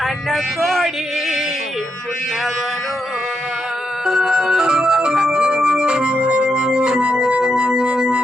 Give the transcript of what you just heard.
அண்ணன் கோடி முன்னவரோ.